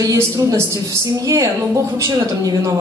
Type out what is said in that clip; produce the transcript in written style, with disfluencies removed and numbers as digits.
Есть трудности в семье, но Бог вообще в этом не виноват.